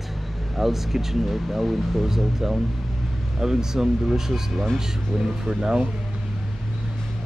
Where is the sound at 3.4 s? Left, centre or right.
Centre.